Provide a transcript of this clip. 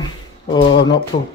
Oh, I've not plugged.